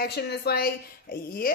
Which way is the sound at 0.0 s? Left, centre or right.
Left.